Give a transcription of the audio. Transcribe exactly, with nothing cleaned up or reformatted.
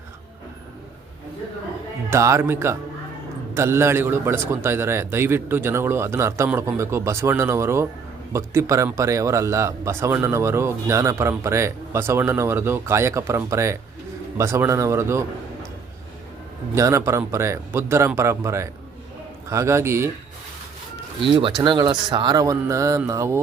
ಧಾರ್ಮಿಕ ದಲ್ಲಾಳಿಗಳು ಬಳಸ್ಕೊತಾ ಇದ್ದಾರೆ. ದಯವಿಟ್ಟು ಜನಗಳು ಅದನ್ನು ಅರ್ಥ ಮಾಡ್ಕೊಬೇಕು. ಬಸವಣ್ಣನವರು ಭಕ್ತಿ ಪರಂಪರೆಯವರಲ್ಲ, ಬಸವಣ್ಣನವರು ಜ್ಞಾನ ಪರಂಪರೆ, ಬಸವಣ್ಣನವರದು ಕಾಯಕ ಪರಂಪರೆ, ಬಸವಣ್ಣನವರದು ಜ್ಞಾನ ಪರಂಪರೆ, ಬುದ್ಧರ ಪರಂಪರೆ. ಹಾಗಾಗಿ ಈ ವಚನಗಳ ಸಾರವನ್ನು ನಾವು.